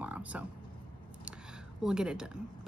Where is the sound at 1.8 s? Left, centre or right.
Centre.